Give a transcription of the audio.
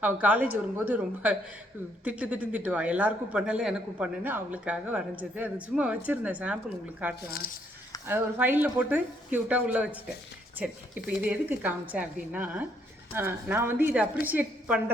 அவள் காலேஜ் வரும்போது ரொம்ப திட்டு திட்டு திட்டுவா, எல்லாருக்கும் பண்ணலை எனக்கும் பண்ணுன்னு அவளுக்காக வரைஞ்சது. அது சும்மா வச்சுருந்தேன், சாம்பிள் உங்களுக்கு காட்டலாம். அது ஒரு ஃபைலில் போட்டு க்யூட்டாக உள்ளே வச்சுட்டேன். சரி, இப்போ இது எதுக்கு காமிச்சேன் அப்படின்னா, நான் வந்து இதை அப்ரிஷியேட் பண்ணுற.